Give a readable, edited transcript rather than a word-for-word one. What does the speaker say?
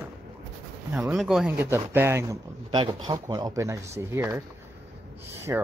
Now let me go ahead and get the bag of popcorn open, as you see here. Here.